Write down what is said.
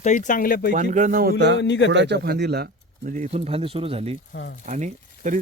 तरी चांगल्यापैकी पानगळ न होता फुलं निघत आहेत खोडाच्या आता. फांदीला, म्हणजे इथून फांदी सुरू झाली आणि तरी.